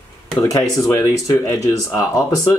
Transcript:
For the cases where these two edges are opposite,